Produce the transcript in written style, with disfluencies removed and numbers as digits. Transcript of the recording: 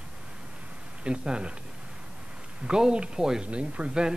Insanity. Gold poisoning prevents